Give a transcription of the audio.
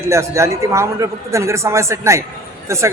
असू दे, आणि ते महामंडळ फक्त धनगर समाजासाठी नाही तर.